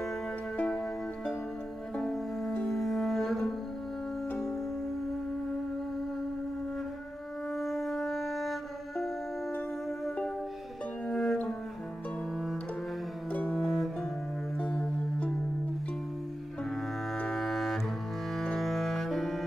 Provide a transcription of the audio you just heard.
(no speech)